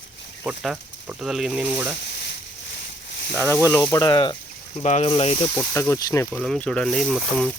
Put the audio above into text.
పొట్ట తగిలింది. దీన్ని కూడా దాదాపుగా లోపల భాగంలో అయితే పొట్టకు వచ్చినాయి పొలం. చూడండి, ఇది మొత్తం.